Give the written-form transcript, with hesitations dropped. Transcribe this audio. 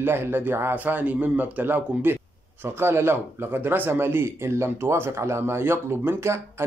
الذي عافاني مما ابتلاكم به. فقال له: لقد رسم لي إن لم توافق على ما يطلب منك.